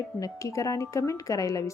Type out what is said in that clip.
नक्की करा आणि कमेंट करायला.